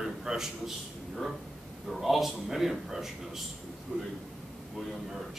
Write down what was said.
Impressionists in Europe. There were also many Impressionists, including William Merritt.